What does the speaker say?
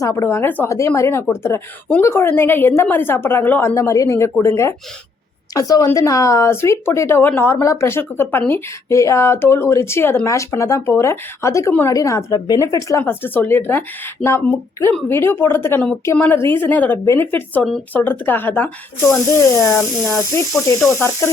சாப்பிடுவாங்க. ஸோ அதே மாதிரி நான் கொடுத்துட்றேன். உங்கள் குழந்தைங்க எந்த மாதிரி சாப்பிட்றாங்களோ அந்த மாதிரியே நீங்கள் கொடுங்க. ஸோ வந்து நான் ஸ்வீட் பொட்டேட்டோவை நார்மலாக ப்ரெஷர் குக்கர் பண்ணி தோல் உரித்து அதை மேஷ் பண்ண தான் போகிறேன். அதுக்கு முன்னாடி நான் அதோட பெனிஃபிட்ஸ்லாம் ஃபஸ்ட்டு சொல்லிடுறேன். நான் முக்கியம் வீடியோ போடுறதுக்கான முக்கியமான ரீசனே அதோட பெனிஃபிட்ஸ் சொல்கிறதுக்காக தான். ஸோ வந்து ஸ்வீட் பொட்டேட்டோ சர்க்கரை.